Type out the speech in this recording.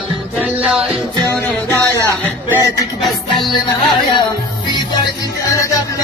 لا انت ونهاية حبيتك بس للنهاية في بعدك أنا قبل.